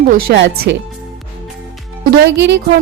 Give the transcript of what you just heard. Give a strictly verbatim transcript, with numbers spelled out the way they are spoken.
বসে আছে। উদয়গিরি।